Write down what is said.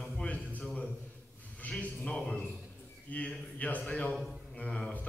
Поезде целую в жизнь новую. И я стоял в